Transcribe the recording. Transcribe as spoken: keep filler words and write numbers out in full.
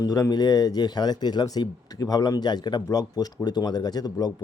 বন্ধুরা মিলে যে খেলা দেখতে গেছিলাম, সেই ভাবলাম যে আজকে একটা ব্লগ পোস্ট করি তোমাদের কাছে। তো ব্লগ।